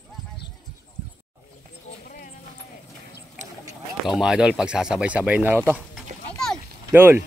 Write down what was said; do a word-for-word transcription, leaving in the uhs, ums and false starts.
Ito mga idol, pagsasabay-sabay na raw to. Idol! Dol.